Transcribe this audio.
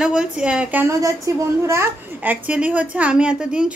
বলছি কেন যাচ্ছি বন্ধুরা, অ্যাকচুয়ালি হচ্ছে আমি এতদিন